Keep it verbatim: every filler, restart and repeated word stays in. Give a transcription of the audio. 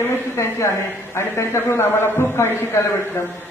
Chemistry त्यांची आहे आणि त्यांच्याकडून आम्हाला खूप काही शिकायला भेटलं.